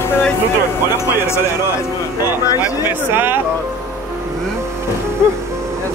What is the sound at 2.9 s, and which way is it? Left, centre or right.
Speech, right.